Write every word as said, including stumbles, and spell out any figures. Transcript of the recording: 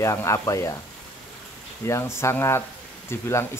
Yang apa ya? Yang sangat dibilang.